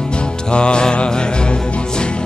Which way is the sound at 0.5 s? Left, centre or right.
Left.